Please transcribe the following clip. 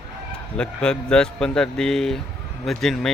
લગભગ 10-15 દી વધીને.